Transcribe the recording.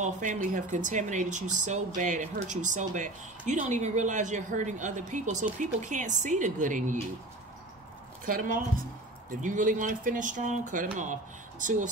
Family have contaminated you so bad and hurt you so bad, you don't even realize you're hurting other people. So people can't see the good in you. Cut them off. If you really want to finish strong, cut them off. Two of